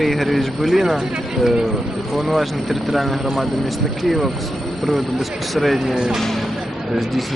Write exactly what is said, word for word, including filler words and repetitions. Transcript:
Ігорович Беліна, е, уповноважений територіальної громади міста Києва з приводу безпосередньої е, здійснення.